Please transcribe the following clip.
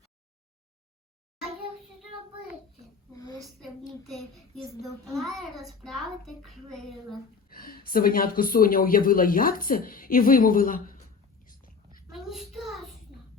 А як це зробити? Вистрибнути із дупла і розправити крила. Совенятко Соня уявила, як це, і вимовила. Мені страшно.